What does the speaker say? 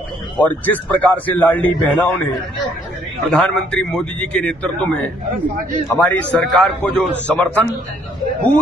और जिस प्रकार से लाडली बहनाओं ने प्रधानमंत्री मोदी जी के नेतृत्व में हमारी सरकार को जो समर्थन।